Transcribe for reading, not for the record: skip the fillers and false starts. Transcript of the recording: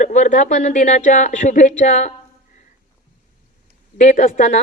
वर्धापन दिनाच्या शुभेच्छा देत असताना.